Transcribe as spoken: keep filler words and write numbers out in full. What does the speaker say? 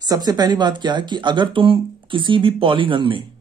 सबसे पहली बात क्या है कि अगर तुम किसी भी पॉलीगन में।